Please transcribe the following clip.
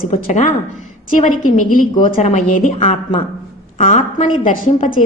తోసిపుచ్చగా చివరికి మిగిలి గోచరమయ్యేది ఆత్మ. ఆత్మని దర్శింపచే.